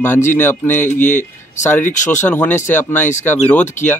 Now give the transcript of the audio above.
भांजी ने अपने ये शारीरिक शोषण होने से अपना इसका विरोध किया।